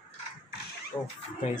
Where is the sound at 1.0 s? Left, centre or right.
Left.